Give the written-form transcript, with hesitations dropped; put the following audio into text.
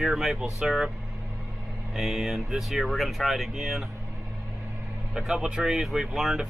Pure maple syrup, and this year we're going to try it again. A couple trees we've learned a